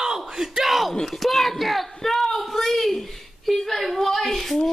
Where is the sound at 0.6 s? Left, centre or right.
Centre.